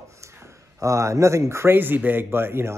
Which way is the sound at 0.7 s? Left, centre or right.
Right.